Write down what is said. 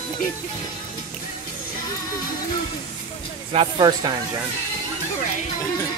It's not the first time, Jen. Right.